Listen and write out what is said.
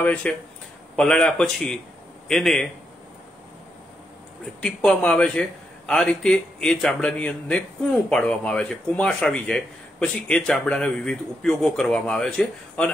આવે છે. પલાળ્યા પછી એને ટીપવામાં આવે છે. આ રીતે એ ચામડાની અંદર કૂણું પાડવામાં આવે છે. કુમાશ આવી જાય પછી એ ચામડાના વિવિધ ઉપયોગો કરવામાં આવે છે અને